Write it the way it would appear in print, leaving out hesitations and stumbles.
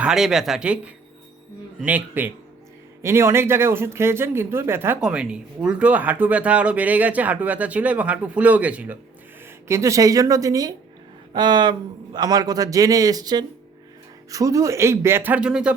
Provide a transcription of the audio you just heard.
ঘাড়ে ব্যথা, ঠিক নেক পেন। ইনি অনেক জায়গায় ওষুধ খেয়েছেন কিন্তু ব্যথা কমেনি, উল্টো হাঁটু ব্যথা আরও বেড়ে গেছে। হাঁটু ব্যথা ছিল এবং হাঁটু ফুলেও গেছিলো, কিন্তু সেই জন্য তিনি আমার কথা জেনে এসছেন। শুধু এই ব্যথার জন্যই তো।